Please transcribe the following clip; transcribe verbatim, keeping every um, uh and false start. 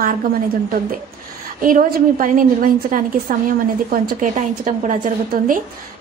మార్గం అనేది ఉంటుంది. ఈ రోజు మీ పనిని నిర్వహించడానికి సమయం అనేది కొంచెం కేటాయించడం కూడా జరుగుతుంది.